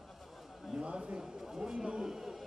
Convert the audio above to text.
Jafe Koidu.